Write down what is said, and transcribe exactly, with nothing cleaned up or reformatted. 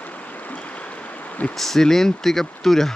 Excelente captura.